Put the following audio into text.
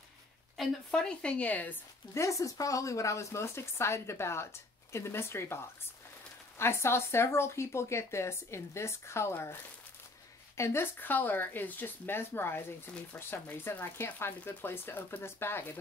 And the funny thing is, this is probably what I was most excited about in the mystery box. I saw several people get this in this color. And this color is just mesmerizing to me for some reason. And I can't find a good place to open this bag. It